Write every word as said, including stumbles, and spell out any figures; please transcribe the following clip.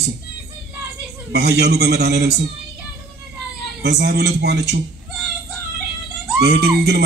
ስም፣ በኃያሉ በመድኃኔዓለም ስም፣ በዛሬው ዕለት በዋለችው በድንግል።